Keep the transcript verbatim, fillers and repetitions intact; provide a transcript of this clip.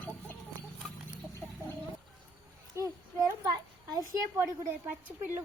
வெறும் ப- அரிசியே போடக்கூடாது, பச்சை புல்லு.